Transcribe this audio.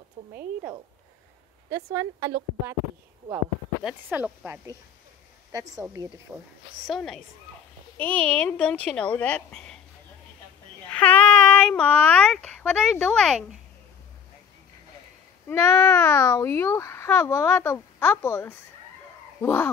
Tomato. This one, alugbati. Wow, that is alugbati. That's so beautiful. So nice. And don't you know that? Hi, Mark. What are you doing? Now, you have a lot of apples. Wow.